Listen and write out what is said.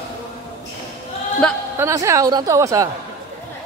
Ndak, tanang sajo, urang tu awas ah.